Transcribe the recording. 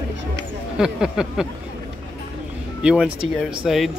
He wants to eat outside.